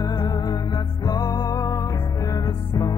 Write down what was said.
That's lost in a song.